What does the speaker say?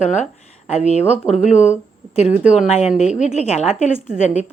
అవి ఏవో పురుగులు తిరుగుతూ ఉన్నాయండి. వీటికి ఎలా తెలుస్తుందండి?